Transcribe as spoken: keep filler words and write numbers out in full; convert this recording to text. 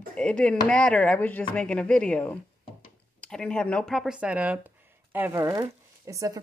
It didn't matter. I was just making a video. I didn't have no proper setup ever, except for